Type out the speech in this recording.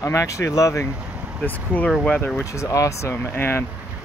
I'm actually loving this cooler weather, which is awesome, and